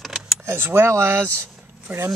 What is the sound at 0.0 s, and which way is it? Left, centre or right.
Vehicle, centre.